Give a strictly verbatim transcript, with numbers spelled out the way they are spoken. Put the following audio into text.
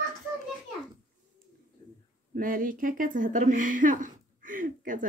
ماريكا كتهضر معايا. كتهضر.